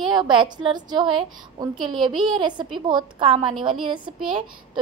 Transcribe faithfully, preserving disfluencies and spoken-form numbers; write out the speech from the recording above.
है। बैचलर्स जो है उनके लिए भी ये रेसिपी बहुत काम आने वाली रेसिपी है। तो।